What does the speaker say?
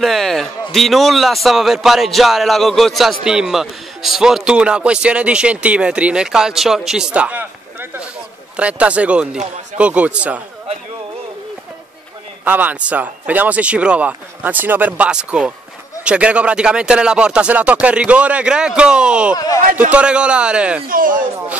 Di nulla stava per pareggiare la Cocozza Steam. Sfortuna, questione di centimetri, nel calcio ci sta. 30 secondi, Cocozza avanza, vediamo se ci prova, anzi no, per Basco. C'è Greco praticamente nella porta, se la tocca il rigore, Greco! Tutto regolare.